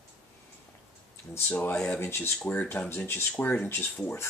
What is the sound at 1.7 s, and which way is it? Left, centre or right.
Speech, centre.